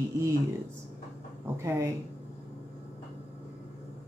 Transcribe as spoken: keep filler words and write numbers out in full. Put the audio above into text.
is. Okay?